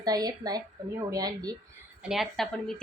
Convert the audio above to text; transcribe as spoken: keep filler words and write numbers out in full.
येत नाही, पण एवढी आणली. आणि आत्ता पण मी.